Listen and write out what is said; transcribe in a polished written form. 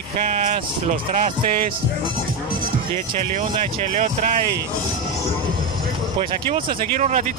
Los trastes, y échele una, échele otra. Y pues aquí vamos a seguir un ratito.